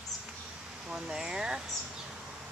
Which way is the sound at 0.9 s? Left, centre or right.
Centre.